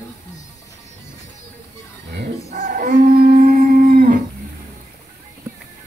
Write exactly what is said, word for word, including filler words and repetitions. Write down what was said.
(no speech)